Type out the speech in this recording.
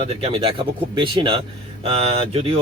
আপনাদেরকে আমি দেখাবো, খুব বেশি না, যদিও।